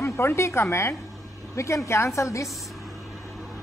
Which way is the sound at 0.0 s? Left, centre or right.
Left.